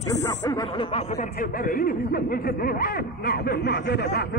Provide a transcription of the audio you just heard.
Dilakukan oleh pasukan Hebar ini mengisi bola, namun masih ada.